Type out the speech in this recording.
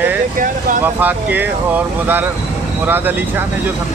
वफाक के और मुराद अली शाह ने जो।